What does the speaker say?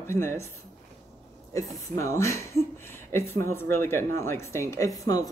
Open this. It's the smell. It smells really good, not like stink. It smells